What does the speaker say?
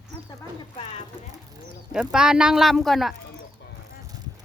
เดี๋ยวป้านางรำก่อนวะ